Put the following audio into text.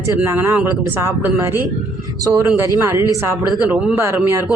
இருந்தாங்கன்னா அவங்களுக்கு இப்படி சாப்பிடுற மாதிரி சோறும் கறியுமா அள்ளி சாப்பிட்றதுக்கு ரொம்ப அருமையாக இருக்கும்.